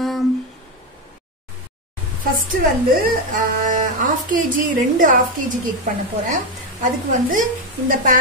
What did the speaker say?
First வந்து half KG, ரெண்டு half KG cake பண்ண போகிறேன். அதுக்கு வந்து இந்த